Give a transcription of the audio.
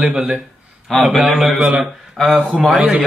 बल्ले। हाँ, बल्ले। खुमारिया।